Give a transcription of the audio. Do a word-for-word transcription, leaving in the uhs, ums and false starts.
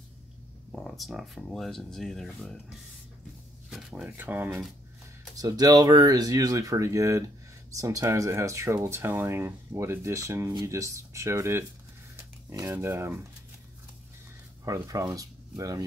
Well, it's not from Legends either, but definitely a common. So Delver is usually pretty good. Sometimes it has trouble telling what edition you just showed it. And um, part of the problem is that I'm